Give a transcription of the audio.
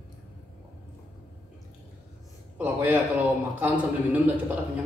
Kalau aku ya, kalau makan sambil minum udah cepat kenyang.